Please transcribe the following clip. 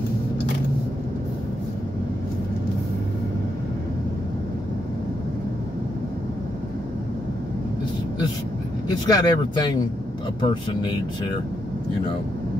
It's got everything a person needs here, you know.